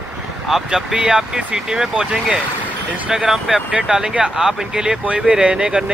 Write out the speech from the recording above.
आप जब भी ये आपकी सिटी में पहुंचेंगे, इंस्टाग्राम पे अपडेट डालेंगे, आप इनके लिए कोई भी रहने करने।